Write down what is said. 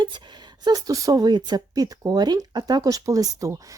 Застосовується під корінь, а також по листу.